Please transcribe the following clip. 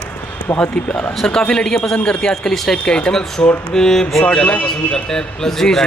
बहुत ही प्यारा सर, काफ़ी लड़कियां पसंद करती हैं आजकल इस टाइप के आइटम। आजकल शॉर्ट भी बहुत ज़्यादा पसंद करते हैं, प्लस